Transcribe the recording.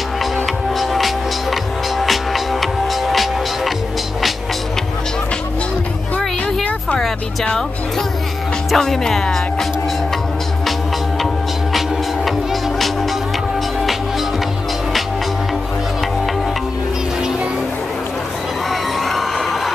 Who are you here for, Evie Joe? TobyMac.